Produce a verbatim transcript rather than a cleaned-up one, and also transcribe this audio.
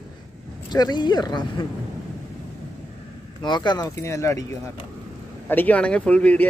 ചെറിയ ഒരെണ്ണം. നോക്കാം നമുക്കിനി വല്ലതും അടിക്കുമെന്ന് കേട്ടോ. അടിക്കുവാണെങ്കിൽ ഫുൾ വീഡിയോ.